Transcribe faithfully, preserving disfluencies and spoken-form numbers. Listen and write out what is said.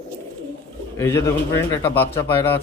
এই যে দেখুন ফ্রেন্ড, একটা বাচ্চা পায়রা।